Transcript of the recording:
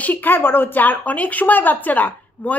শিক্ষায় বড় হচ্ছে। আর অনেক সময় বাচ্চারা।